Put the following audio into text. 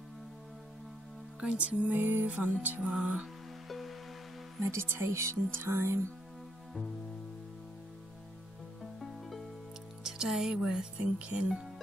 We're going to move on to our meditation time. Today we're thinking